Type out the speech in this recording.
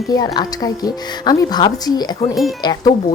কে আর আটকায় কে? আমি ভাবছি এখন এই এত।